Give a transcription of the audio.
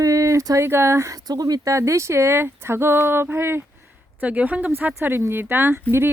저희가 조금 이따 4시에 작업할 저기 황금 사철입니다. 미리.